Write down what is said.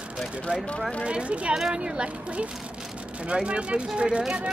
Thank you. Right in front, right here. And together on your left, please. And right here, please, straight ahead.